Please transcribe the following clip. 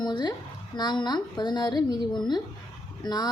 போது நான்கு நான்கு 16, மீதி 1.